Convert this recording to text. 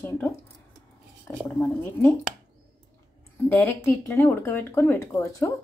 ఇప్పుడు మనం వీటిని డైరెక్ట్ ఇట్లనే ఉడకబెట్టుకొని పెట్టుకోవచ్చు.